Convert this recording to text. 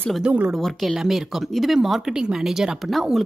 வந்து உங்களோட ஒர்க் எல்லாமே இருக்கும். இதுவே மார்க்கெட்டிங் மேனேஜர் அப்படின்னா உங்களுக்கு